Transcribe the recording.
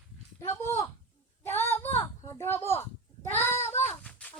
ઢબો. ઢબો. ઢબો. ઢબો.